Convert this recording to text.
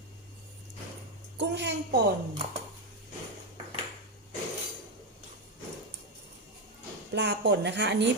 กุ้งแห้งป่น ปลาป่นนะคะ อันนี้